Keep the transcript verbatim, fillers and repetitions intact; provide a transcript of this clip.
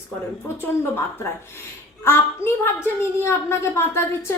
করেন প্রচণ্ড মাত্রায়। আপনি ভাবছেন ইনি আপনাকে পাতা দিচ্ছেন।